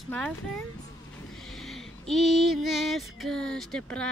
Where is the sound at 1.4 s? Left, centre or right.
Centre.